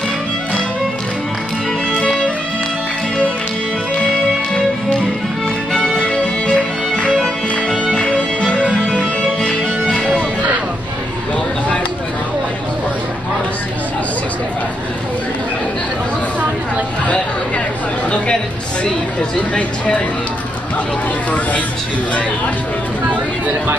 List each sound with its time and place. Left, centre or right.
1.9 s music: centre
5.9 s music: centre